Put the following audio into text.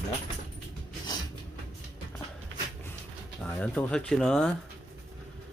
연통 설치는.